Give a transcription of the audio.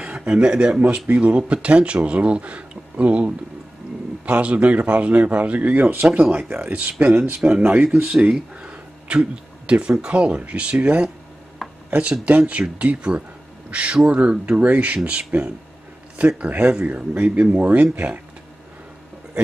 And that must be little potentials, little positive, negative, positive, negative, positive, you know, something like that. It's spinning, spinning. Now you can see two different colors. You see that? That's a denser, deeper, shorter duration spin. Thicker, heavier, maybe more impact.